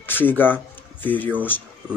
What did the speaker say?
trigger various.